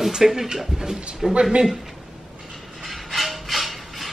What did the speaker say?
Take the goddamn chicken with me.